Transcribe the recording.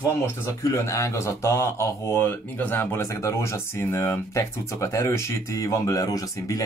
Van most ez a külön ágazata, ahol igazából ezeket a rózsaszín tech cuccokat erősíti, van belőle rózsaszín.